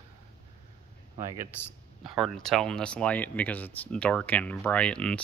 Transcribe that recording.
Like, it's hard to tell in this light because it's dark and bright and